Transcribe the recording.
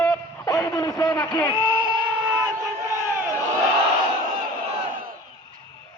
Wahidul Islam Akib.